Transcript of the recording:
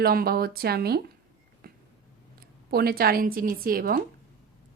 লম্বা হচ্ছে আমি 3.75 ইঞ্চি নিচ্ছি এবং